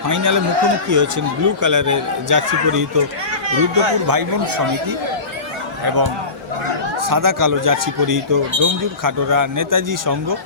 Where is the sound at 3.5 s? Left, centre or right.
Right.